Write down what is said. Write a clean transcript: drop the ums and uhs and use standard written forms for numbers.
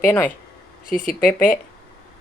ๆหน่อย40เป๊ะๆ